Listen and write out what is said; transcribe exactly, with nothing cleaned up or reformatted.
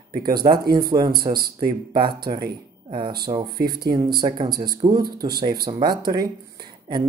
because that influences the battery. Uh, so fifteen seconds is good to save some battery. And